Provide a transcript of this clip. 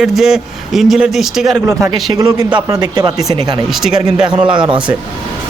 যে ইঞ্জিনের যে স্টিকারগুলো থাকে সেগুলো কিন্তু আপনারা দেখতে পাচ্ছেন, এখানে স্টিকার কিন্তু এখনও লাগানো আছে।